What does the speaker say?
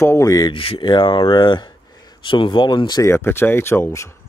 Foliage are some volunteer potatoes.